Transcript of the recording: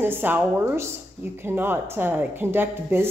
Hours. You cannot conduct business.